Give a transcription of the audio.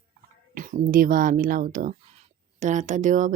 दिवा आम्ही लावतो. तर आता देवा.